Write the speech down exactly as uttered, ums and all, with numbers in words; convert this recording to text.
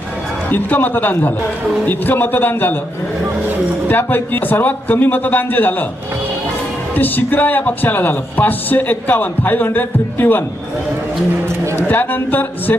इतकं मतदान झालं, इतकं मतदान झालं. त्यापैकी सर्वात कमी मतदान जे झालं ते शिक्रा या पक्षाला झालं, पाचशे एक्कावन्न, five hundred fifty one. त्यानंतर.